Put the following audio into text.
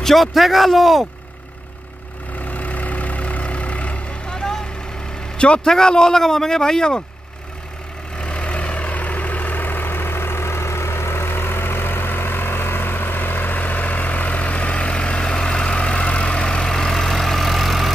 चौथे का लो, चौथे का लो लगवाएंगे भाई अब।